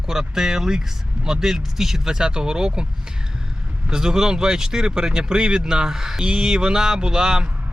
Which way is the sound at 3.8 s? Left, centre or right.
Centre.